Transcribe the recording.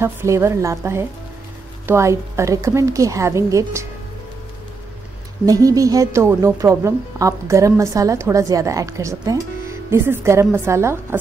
Flavour लाता है, तो I recommend कि हैविंग it. नहीं भी है तो नो प्रॉब्लम, आप गरम मसाला थोड़ा ज़्यादा ऐड कर सकते हैं। This is garam masala.